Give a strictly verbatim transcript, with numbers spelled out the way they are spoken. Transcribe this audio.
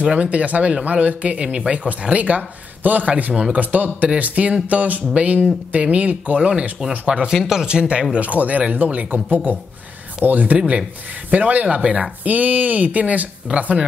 Seguramente ya saben, lo malo es que en mi país, Costa Rica, todo es carísimo. Me costó trescientos veinte mil colones, unos cuatrocientos ochenta euros. Joder, el doble con poco. O el triple. Pero valió la pena. Y tienes razón en